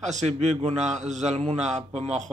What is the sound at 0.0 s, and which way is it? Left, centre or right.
A man's voice, right.